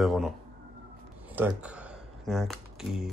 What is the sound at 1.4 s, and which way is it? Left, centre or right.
Speech, centre.